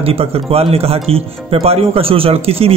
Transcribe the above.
दीपक अग्रवाल ने कहा कि व्यापारियों का शोषण किसी भी